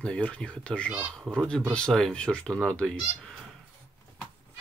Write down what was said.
На верхних этажах. Вроде бросаем все, что надо, и.